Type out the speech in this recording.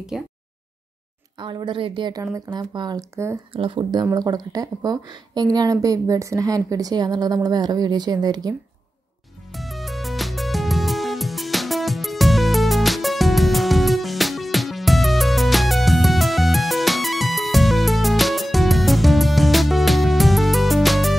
ആളിവിടെ ready ആയിട്ടാണ് നിൽക്കണത്. അപ്പോൾ ആൾക്ക് ഉള്ള ഫുഡ് നമ്മൾ കൊടുക്കട്ടെ. അപ്പോൾ എങ്ങനെയാണ് ബേബി ബേഡ്സിനെ ഹാൻഡ് ഫീഡ് ചെയ്യാന്നുള്ളത് നമ്മൾ വേറെ വീഡിയോ ചെയ്യുന്നതായിരിക്കും.